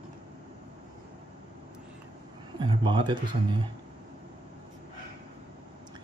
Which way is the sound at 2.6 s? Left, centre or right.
Right.